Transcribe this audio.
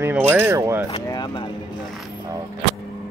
Away or what? Yeah, I'm out of here. Oh, okay.